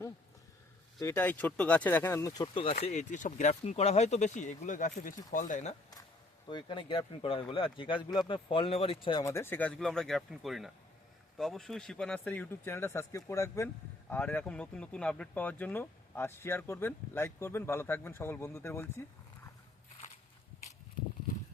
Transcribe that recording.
তো এটা এই ছোট্ট গাছে দেখেন, একদম ছোট্ট গাছে এটি সব গ্রাফটিং করা হয় তো বেশি, এগুলো গাছে বেশি ফল দেয় না, তো এখানে গ্রাফটিং করা হয় বলে। আর যে গাছগুলো আপনার ফল নেওয়ার ইচ্ছা হয় আমাদের, সে গাছগুলো আমরা গ্রাফটিং করি না। তো অবশ্যই শিপা নার্সারি ইউটিউব চ্যানেলটা সাবস্ক্রাইব করে রাখবেন, আর এরকম নতুন নতুন আপডেট পাওয়ার জন্য, আর শেয়ার করবেন, লাইক করবেন। ভালো থাকবেন সকল বন্ধুদের বলছি।